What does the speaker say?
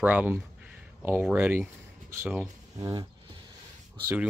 Problem already. So we'll see what he